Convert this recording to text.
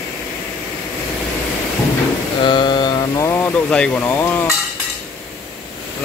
Nó độ dày của nó.